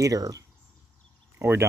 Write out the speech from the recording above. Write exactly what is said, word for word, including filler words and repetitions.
Or don't.